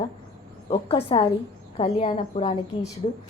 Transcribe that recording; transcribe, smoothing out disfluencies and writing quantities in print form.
ఒక్కసారి కళ్యాణపురానికి ఈశుడు.